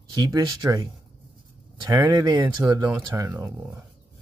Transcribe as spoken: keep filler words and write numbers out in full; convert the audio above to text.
Keep it straight. Turn it in until it don't turn no more.